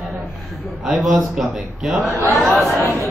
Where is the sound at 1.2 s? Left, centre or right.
Centre.